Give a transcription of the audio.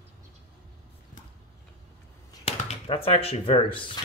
That's actually very